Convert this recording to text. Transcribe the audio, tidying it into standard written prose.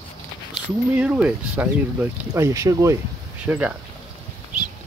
Sumiram eles, saíram daqui. Aí, chegou aí. Chegaram.